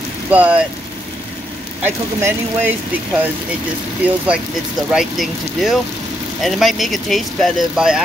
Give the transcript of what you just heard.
But I cook them anyways because it just feels like it's the right thing to do. And it might make it taste better by